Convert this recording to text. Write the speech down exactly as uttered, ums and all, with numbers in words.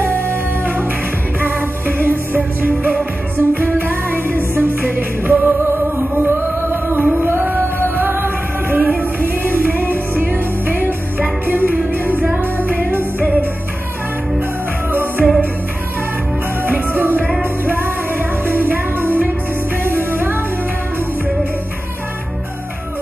I've been searching for something like this. I'm saying, oh, oh, oh. If he makes you feel like a million dollar bill, say, say, makes go left, right, up and down, makes you spin around and round, say.